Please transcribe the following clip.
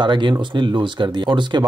सारा गेन उसने लूज कर दिया। और उसके बाद।